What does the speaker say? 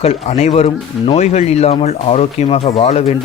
மக்கள் அனைவரும் நோய்கள் இல்லாமல் ஆரோக்கியமாக வாழ வேண்டும்.